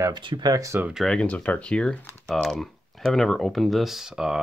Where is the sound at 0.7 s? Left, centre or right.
Right.